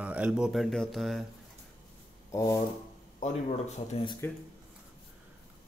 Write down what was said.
Elbow pad आता है और भी प्रोडक्ट्स आते हैं इसके।